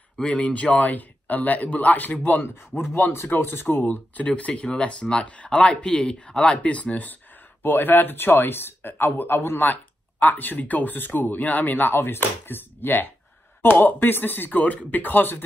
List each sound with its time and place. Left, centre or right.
0.3 s speech: left
2.8 s speech: left
4.2 s speech: left
6.6 s speech: left
7.6 s speech: left
9.6 s speech: left
11.9 s speech: left